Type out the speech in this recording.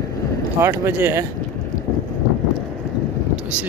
8 बजे है, तो इसलिए।